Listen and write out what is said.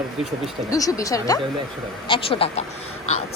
220 টাকা। 220, আর এটা হলো 100 টাকা। 100 টাকা। আচ্ছা।